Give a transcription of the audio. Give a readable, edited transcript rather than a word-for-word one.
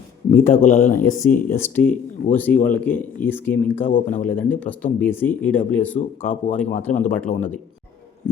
మిగతా కులాలైన SC, ST, OC వాళ్ళకి ఈ స్కీమ్ ఇంకా ఓపెన్ అవ్వలేదండి. ప్రస్తుతం బీసీ, ఈడబ్ల్యూఎస్, కాపు వారికి మాత్రమే అందుబాటులో ఉన్నది.